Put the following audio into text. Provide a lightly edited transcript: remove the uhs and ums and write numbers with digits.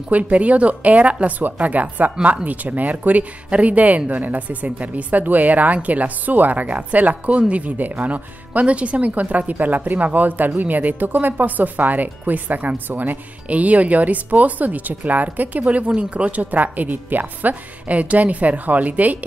In quel periodo era la sua ragazza, ma, dice Mercury, ridendo nella stessa intervista, Due era anche la sua ragazza e la condividevano. Quando ci siamo incontrati per la prima volta lui mi ha detto: come posso fare questa canzone? E io gli ho risposto, dice Clark, che volevo un incrocio tra Edith Piaf, Jennifer Holliday.